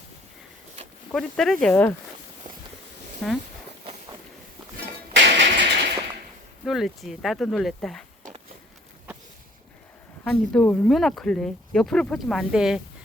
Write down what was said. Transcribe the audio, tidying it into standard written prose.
꼬리 떨어져. 응? 놀랬지? 나도 놀랬다. 아니, 너 얼마나 클래? 옆으로 퍼지면 안 돼.